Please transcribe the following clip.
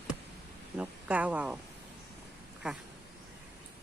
นกกาเหว่า ค่ะ